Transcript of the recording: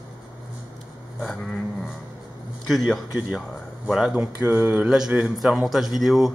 Que dire, que dire. Voilà, donc là je vais faire le montage vidéo.